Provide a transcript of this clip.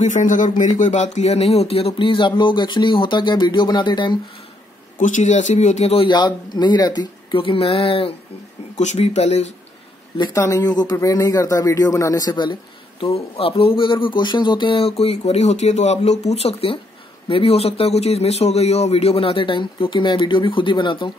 भी फ्रेंड्स अगर मेरी कोई बात क्लियर नहीं होती है तो प्लीज़ आप लोग, एक्चुअली होता क्या, वीडियो बनाते टाइम कुछ चीज़ें ऐसी भी होती हैं तो याद नहीं रहती, क्योंकि मैं कुछ भी पहले लिखता नहीं हूँ, कोई प्रिपेयर नहीं करता वीडियो बनाने से पहले। तो आप लोगों को अगर कोई क्वेश्चंस होते हैं, कोई क्वेरी होती है तो आप लोग पूछ सकते हैं। मे भी हो सकता है कोई चीज़ मिस हो गई हो वीडियो बनाते टाइम, क्योंकि मैं वीडियो भी खुद ही बनाता हूँ।